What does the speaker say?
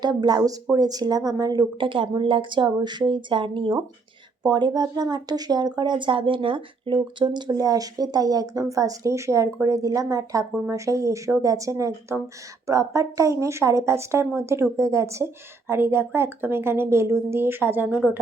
একটা ব্লাউজ পরেছিলাম, আমার লুকটা কেমন লাগছে অবশ্যই জানিও। পরে ভাবলাম আর তো শেয়ার করা যাবে না, লোকজন চলে আসবে, তাই একদম ফার্স্টেই শেয়ার করে দিলাম। আর ঠাকুরমশাই এসেও গেছেন একদম প্রপার টাইমে, 5:30টার মধ্যে ঢুকে গেছে। আর এই দেখো একদম এখানে বেলুন দিয়ে সাজানো।